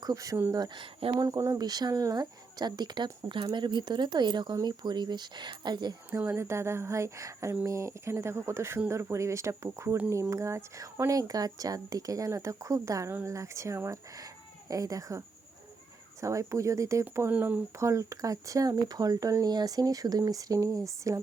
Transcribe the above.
খুব সুন্দর, এমন কোনো বিশাল নয়, চারদিকটা গ্রামের ভিতরে তো এরকমই পরিবেশ। আর যে তোমাদের দাদা ভাই আর মেয়ে, এখানে দেখো কত সুন্দর পরিবেশটা, পুকুর, নিম গাছ, অনেক গাছ চারদিকে, জানো তো, খুব দারুণ লাগছে আমার। এই দেখো সবাই পুজো দিতে ফল কাটছে, আমি ফল টল নিয়ে আসিনি, শুধু মিশ্রি নিয়ে এসেছিলাম।